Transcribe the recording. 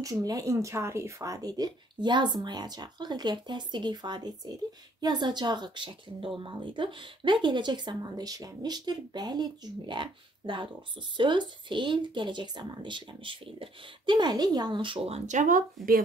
Cümlə inkarı ifadə edir. Yazmayacağıq. Əgər təsdiqi ifadə etsəydi, yazacağıq şəklində olmalıydı və gələcək zamanda işlənmişdir. Bəli, cümlə, daha doğrusu söz, feil gələcək zamanda işlənmiş feildir. Deməli, yanlış olan cavab B.